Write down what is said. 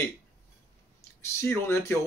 Et si l'on interroge